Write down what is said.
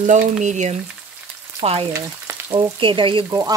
Low medium fire. Okay, there you go.